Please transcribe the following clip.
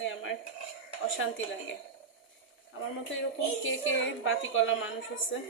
আমার অশান্তি লাগে। আমার মতো এরকম কে কে বাতিকলা মানুষ আছে?